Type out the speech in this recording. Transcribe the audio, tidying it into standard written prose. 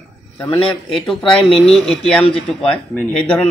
তাৰমানে এইটো প্ৰায় মিনি ATM যিটো কয়, সেই ধৰণৰ।